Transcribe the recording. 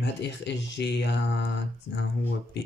هاد RG هو.